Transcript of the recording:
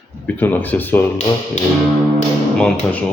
Bütün aksesuarlar montaj.